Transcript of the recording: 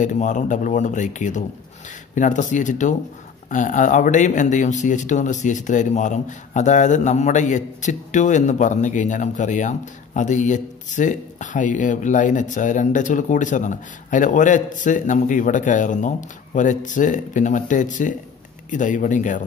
ആയിട്ട് മാറും. Double bond break ചെയ്തു. പിന്നെ അടുത്ത CH2 അവിടെയും എന്ത് ചെയ്യും? CH2 CH3 ആയിട്ട് മാറും. അതായത് നമ്മുടെ H2 എന്ന് പറഞ്ഞു കഴിഞ്ഞാൽ നമുക്കറിയാം അത് H high line H, അതായത് രണ്ട് എച്ചുകൾ കൂടി ചേർന്നാണ്. അതിൽ ഒരു എച്ച് നമുക്ക് ഇവിടെ കയറുന്നു, ഒരു എച്ച് പിന്നെ മറ്റേ എച്ച് ഇതാ ഇവിടെയും കയറുന്നു.